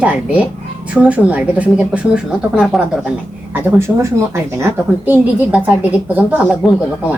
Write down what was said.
আসবে, 0 0 আসবে, দশমিকের পর 0 0, তখন আর করার দরকার নাই। আর যখন 0 0 আসবে না, তখন 3 ডিজিট বা 4 ডিজিট পর্যন্ত আমরা গুণ করবো কমা।